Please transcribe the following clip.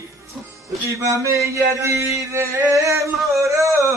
Riba me yadi re moro.